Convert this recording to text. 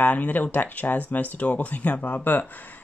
I mean, the little deck chair is the most adorable thing ever, but